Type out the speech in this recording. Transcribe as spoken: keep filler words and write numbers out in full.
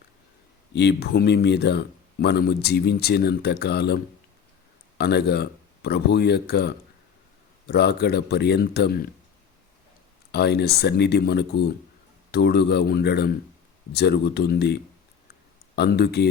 ఈ భూమి మీద మనము జీవించినంత కాలం, అనగా ప్రభు యొక్క రాకడ పర్యంతం ఆయన సన్నిధి మనకు తోడుగా ఉండడం జరుగుతుంది. అందుకే.